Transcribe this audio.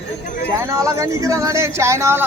चायनावाला का नाही गिरा गाडे चायनावाला.